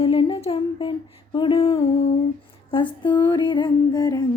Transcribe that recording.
చంపెప్పుడు కస్తూరి రంగ.